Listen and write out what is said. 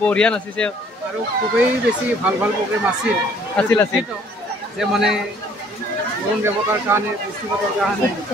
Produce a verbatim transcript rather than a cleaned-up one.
বঢ়িয়া নাচিছে। আৰু খুবেই বেছি ভাল ভাল প্ৰগ্ৰেম আছিল। আছিল, আছিল। যে মানে বৰুণ দেৱতাৰ কাৰণে, বৃষ্টিপাতৰ কাৰণে।